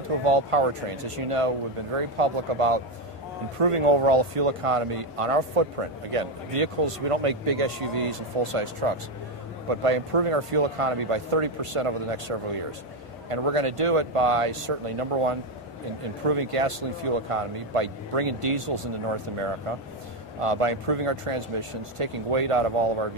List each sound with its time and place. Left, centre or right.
0.2 s speech: right
9.7 s speech: right
20.3 s speech: right